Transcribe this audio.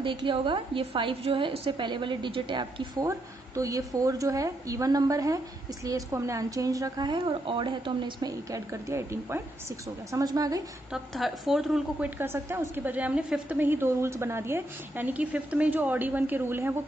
देख लिया होगा, ये 5 जो है उससे पहले वाले डिजिट है आपकी 4, तो ये 4 जो है इवन नंबर है इसलिए इसको हमने अनचेंज रखा है, और ऑड है तो हमने इसमें एक ऐड कर दिया, 18.6 हो गया। समझ में आ गई? तो आप फोर्थ रूल को क्विट कर सकते हैं, उसके बजाय हमने फिफ्थ में ही दो रूल्स बना दिए, यानी कि फिफ्थ में जो ऑड इवन के रूल हैं वो।